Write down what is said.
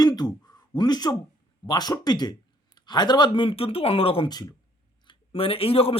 কিন্তু 1962-তে হায়দ্রাবাদ মিন্ট কিন্তু অন্যরকম ছিল, মানে এইরকম।